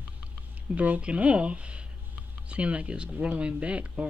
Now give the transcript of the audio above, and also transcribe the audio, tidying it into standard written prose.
Broken off. Seem like it's growing back.